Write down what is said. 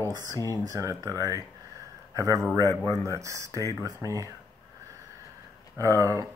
Scenes in it that I have ever read, one that stayed with me.